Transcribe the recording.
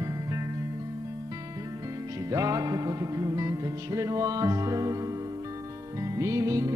Și dacă toate cântecele noastre, nimic.